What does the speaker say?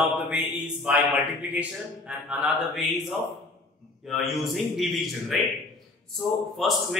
Of the way is by multiplication and another way is of using division, right? So first way.